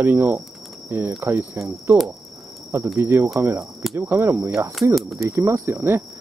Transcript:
の回線と、あとビデオカメラ。ビデオカメラも安いのでもできますよね。